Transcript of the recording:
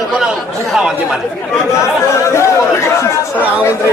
Bukha wandi mani.